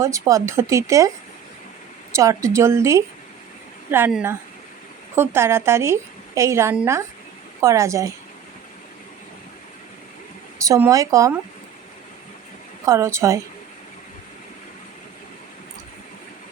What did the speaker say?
সহজ পদ্ধতিতে চটজলদি রান্না, খুব তাড়াতাড়ি এই রান্না করা যায়, সময় কম খরচ হয়।